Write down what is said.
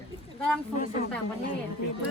กำลังฝึกส่งต่างประเทศ